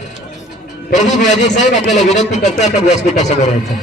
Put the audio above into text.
प्रदीप वाजे साहेब, आपल्याला विनंती करतो, आपण व्यासपीठासमोर यायचं.